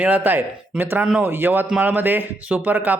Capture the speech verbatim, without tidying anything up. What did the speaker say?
मिळत आहे. मित्रांनो, यवतमाळमध्ये सुपर काप.